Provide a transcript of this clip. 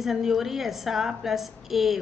संधि हो रही है, सा प्लस एव।